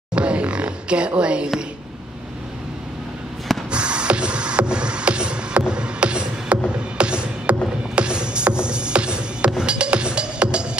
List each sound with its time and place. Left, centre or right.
0.1 s music: right
3.7 s music: right
6.5 s music: right
7.0 s music: right
7.5 s music: right
7.9 s music: right